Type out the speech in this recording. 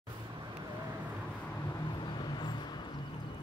(no speech)